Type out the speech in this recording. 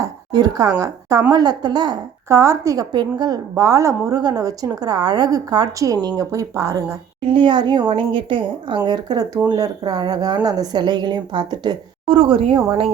இருக்காங்க. கமலத்தில் கார்த்திகை பெண்கள் பால முருகனை வச்சுன்னுக்கிற அழகு காட்சியை நீங்கள் போய் பாருங்கள். பிள்ளையாரையும் வணங்கிட்டு அங்கே இருக்கிற தூணில் இருக்கிற அழகான அந்த சிலைகளையும் பார்த்துட்டு முருகரையும் வணங்கி.